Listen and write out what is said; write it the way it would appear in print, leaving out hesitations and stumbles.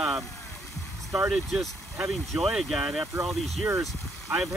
Started just having joy again after all these years. I've